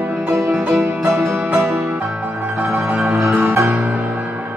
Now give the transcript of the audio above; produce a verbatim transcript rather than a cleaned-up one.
(no speech)